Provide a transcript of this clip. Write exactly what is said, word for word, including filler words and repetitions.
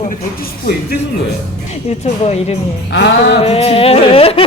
근데 뷰티스포 이 뜻은 뭐예요? 유튜버 이름이에요. 아, 뷰티풀.